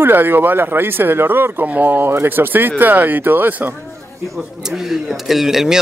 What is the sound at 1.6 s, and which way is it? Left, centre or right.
Speech, right.